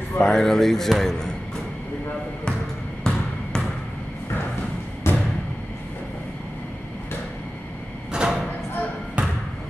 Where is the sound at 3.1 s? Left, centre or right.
Centre.